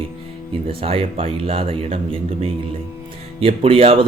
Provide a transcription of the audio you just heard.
இந்த சாயப்பா இல்லாத இடம் எங்குமே இல்லை. எப்படியாவது.